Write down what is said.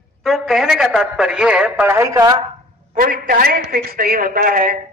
तो कहने का तात्पर्य है, पढ़ाई का कोई टाइम फिक्स नहीं होता है।